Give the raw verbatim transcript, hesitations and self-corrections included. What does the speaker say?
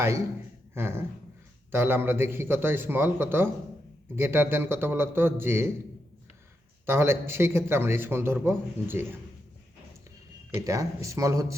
I হ্যাঁ তাহলে আমরা দেখি কত স্মল কত গ্রেটার দেন কত বলতো জে তাহলে সেই ক্ষেত্রে আমরা স্মল ধরবো জে এটা স্মল হচ্ছে।